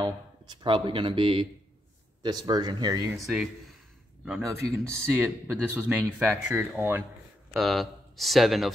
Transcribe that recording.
It's probably going to be this version here. You can see, I don't know if you can see it, but this was manufactured on 7 of